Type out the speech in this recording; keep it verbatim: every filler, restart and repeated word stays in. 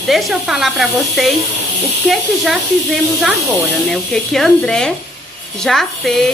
Deixa eu falar pra vocês o que que já fizemos agora, né? O que que André já fez.